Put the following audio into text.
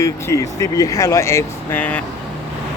ขี่ CB 500X นะฮะ